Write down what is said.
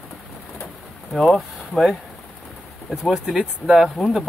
Ja, mei. Jetzt war's die letzten Tage wunderbar.